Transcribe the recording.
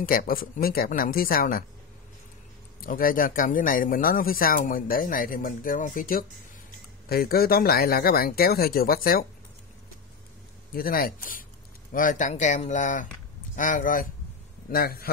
Miếng kẹp nó nằm phía sau nè. Ok chưa? Cầm cái này thì mình nói nó phía sau, mình để này thì mình kêu nó phía trước. Thì cứ tóm lại là các bạn kéo theo chiều vách xéo như thế này. Rồi tặng kèm là rồi nè.